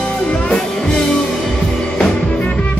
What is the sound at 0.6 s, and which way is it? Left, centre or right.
Music, centre.